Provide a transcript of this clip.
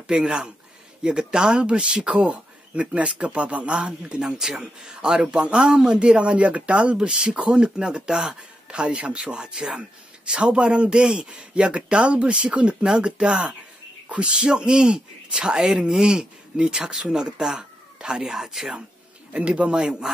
Ripengrang, ia gital bilsiko nikna sikgipa bang·an gnangchim. Aro bang·a manderangan ia gital bilsiko nikna gita tarisamsoahachim. Saobarangde ia gital bilsiko nikna gita kusi ong·e cha·e ringe nichaksona gita tariahachim. Indiba mai ong·a?